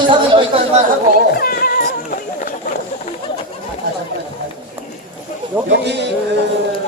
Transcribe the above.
여기까지만 하고 여기.